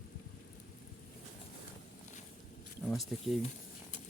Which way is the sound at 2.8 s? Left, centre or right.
Centre.